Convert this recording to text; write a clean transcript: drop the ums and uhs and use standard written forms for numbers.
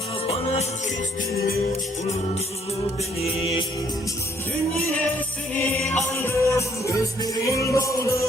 Bana küstün mü, unuttun mu beni? Dün yine seni andım, gözlerim doldu.